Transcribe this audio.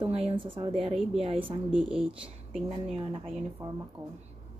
Ito ngayon sa Saudi Arabia, isang DH. Tingnan niyo, naka-uniform ako.